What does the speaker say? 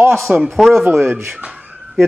Awesome privilege.